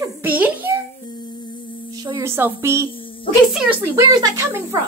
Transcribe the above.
Bee in here? Show yourself, bee. Okay, seriously, where is that coming from?